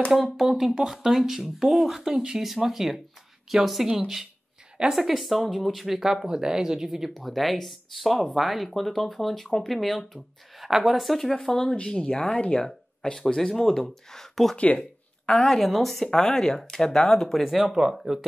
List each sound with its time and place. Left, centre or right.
0.1 s speech: centre
7.2 s speech: centre
11.8 s speech: centre
12.6 s speech: centre
14.6 s speech: left
15.2 s speech: centre